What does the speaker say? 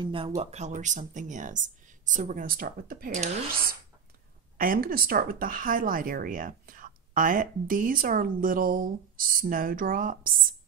Know what color something is. So we're going to start with the pears. I am going to start with the highlight area. These are little snowdrops.